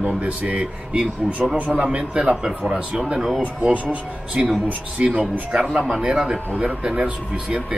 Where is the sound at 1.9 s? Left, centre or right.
Right.